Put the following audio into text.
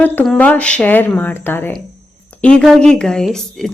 ತುಂಬ ಶೇರ್ ಮಾಡ್ತಾರೆ. ಹೀಗಾಗಿ ಗೈಸ್.